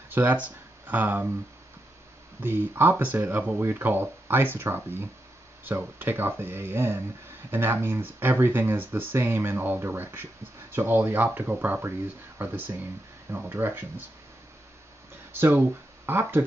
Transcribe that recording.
So that's the opposite of what we would call isotropy. So take off the AN, and that means everything is the same in all directions. So all the optical properties are the same in all directions. So optical